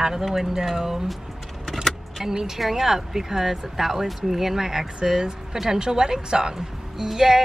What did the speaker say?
Out of the window and me tearing up because that was me and my ex's potential wedding song. Yay!